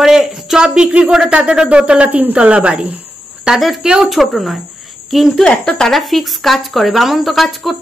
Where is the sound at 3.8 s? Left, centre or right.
Centre.